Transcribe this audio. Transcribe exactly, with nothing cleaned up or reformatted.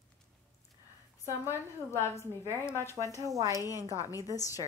Someone who loves me very much went to Hawaii and got me this shirt.